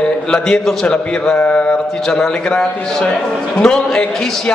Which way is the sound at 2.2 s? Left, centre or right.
Centre.